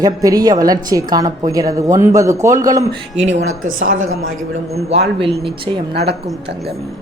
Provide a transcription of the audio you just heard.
மிகப்பெரிய வளர்ச்சியை காணப்போகிறது. 9 கோள்களும் இனி உனக்கு சாதகமாகிவிடும். உன் வாழ்வில் நிச்சயம் நடக்கும் தங்கமே.